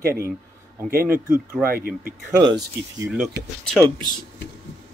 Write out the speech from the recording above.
I'm getting a good gradient because if you look at the tubs,